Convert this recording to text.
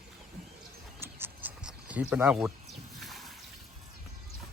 ขีปนาวุธ